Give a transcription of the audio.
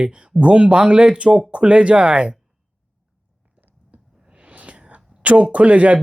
ঘুম ভাঙলে চোখ খুলে যায়, চোখ খুলে যায়।